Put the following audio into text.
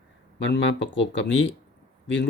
มันมาประกบกับนี้ วิ่ง